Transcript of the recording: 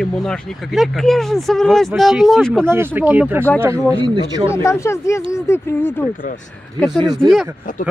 Монашник, как Так я же собралась на обложку, надо же было напугать обложку. Длинных, черных. Там сейчас две звезды приведут. Прекрасно. Которые две.